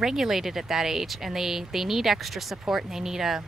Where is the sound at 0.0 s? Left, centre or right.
Centre.